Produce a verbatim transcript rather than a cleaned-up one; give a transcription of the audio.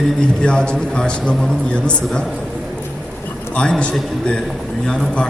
İhtiyacını karşılamanın yanı sıra aynı şekilde dünyanın farklı